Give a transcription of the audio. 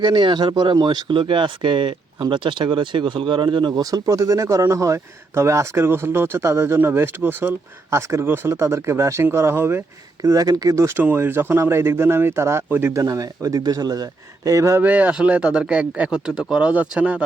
নিয়ে আসার পরে মহিষগুলোকে আজকে আমরা চেষ্টা করেছি গোসল করানোর জন্য। গোসল প্রতিদিনই করানো হয়, তবে আজকের গোসলটা হচ্ছে তাদের জন্য বেস্ট গোসল। আজকের গোসলে তাদেরকে ব্রাশিং করা হবে। কিন্তু দেখেন কি দুষ্ট মহিষ, যখন আমরা এই দিক দিয়ে নামি তারা ওই দিক দিয়ে নামে, ওই দিক দিয়ে চলে যায়। তো এইভাবে আসলে তাদেরকে একত্রিত করাও যাচ্ছে না।